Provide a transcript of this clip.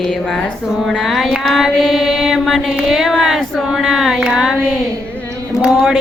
એવા સોણા આવે, મને એવા સોણા આવે મોડી.